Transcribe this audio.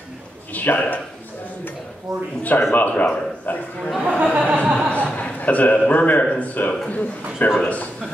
You shout it out. Sorry, miles per hour. We're Americans, so bear with us.